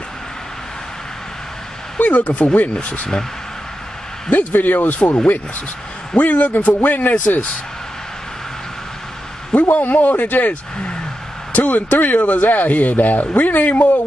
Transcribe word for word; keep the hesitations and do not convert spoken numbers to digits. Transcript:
We looking for witnesses, man. This video is for the witnesses. We looking for witnesses. We want more than just two and three of us out here now. We need more.